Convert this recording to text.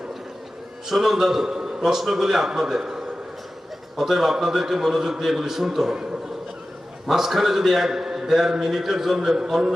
শুনুন দাদু, প্রশ্নগুলি আপনাদের, অতএব আপনাদেরকে মনোযোগ দিয়ে এগুলি শুনতে হবে। মাঝখানে যদি 1-1.5 মিনিটের জন্য অন্য